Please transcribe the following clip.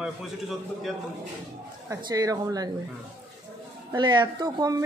65, 70, 73। আচ্ছা, এরকম লাগবে। তাহলে এত কম।